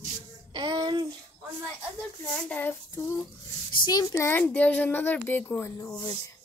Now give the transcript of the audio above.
And on my other plant, I have two same plant. There's another big one over there.